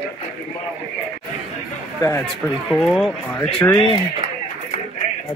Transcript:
That's pretty cool. Archery.